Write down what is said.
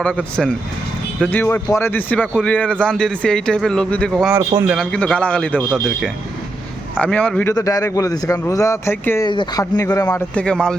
Order করতেছেন, যদি ওই পরে দিচ্ছি বা কুরিয়ারে যান দিয়ে দিচ্ছি এই টাইপের লোক যদি কখনো আমার ফোন দেন, আমি কিন্তু গালাগালি দেবো তাদেরকে। আমি আমার ভিডিওতে ডাইরেক্ট বলে দিচ্ছি, কারণ রোজা থেকে এই যে খাটনি করে মাঠের থেকে মাল।